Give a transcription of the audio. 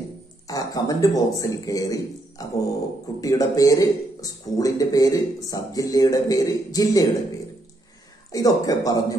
ആ കമന്റ് ബോക്സിൽ കയറി അപ്പോൾ കുട്ടിയുടെ പേര്, സ്കൂളിന്റെ പേര്, സബ് ജില്ലയുടെ പേര്, ജില്ലയുടെ പേര്, ഇതൊക്കെ പറഞ്ഞ്.